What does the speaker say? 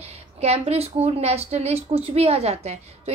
Cambridge school, nationalist, कुछ भी आ जाता है। तो।